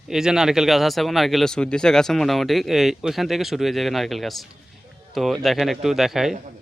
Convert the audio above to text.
এই যে নারকেল গাছ আছে এবং নারকেলের সুদ দিছে গাছে মোটামুটি, এই ওইখান থেকে শুরু হয়ে যায় নারকেল গাছ। তো দেখেন একটু দেখাই।